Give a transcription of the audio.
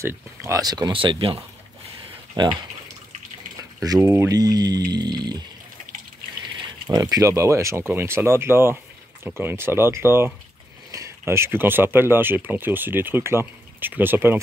Ah, ça commence à être bien là. Voilà. Joli. Ouais, puis là, bah ouais, j'ai encore une salade là. Encore une salade là. Je sais plus comment ça s'appelle là. J'ai planté aussi des trucs là. Je sais plus comment ça s'appelle en